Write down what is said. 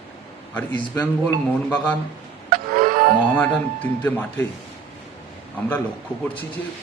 আর ইস্টবেঙ্গল, মোহনবাগান, মোহামেডান তিনটে মাঠে আমরা লক্ষ্য করছি যে।